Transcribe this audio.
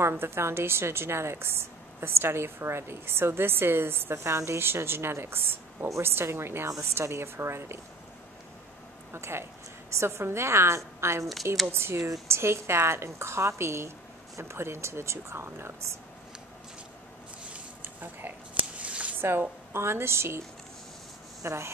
The foundation of genetics, the study of heredity. So this is the foundation of genetics, what we're studying right now, the study of heredity. Okay, so from that, I'm able to take that and copy and put into the two-column notes. Okay, so on the sheet that I